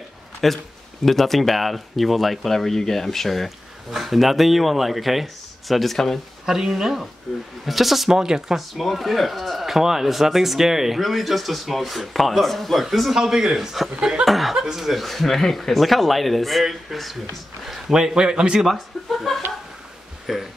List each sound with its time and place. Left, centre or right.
0.4 s speech: centre
6.4 s a man's voice: centre
8.2 s a man's voice: centre
8.7 s speech: centre
13.2 s a man's voice: centre
13.6 s speech: centre
17.9 s a man's voice: centre
18.7 s speech: centre